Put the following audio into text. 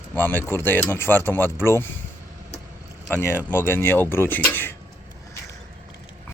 Mamy kurde 1/4 AdBlue, a nie mogę nie obrócić.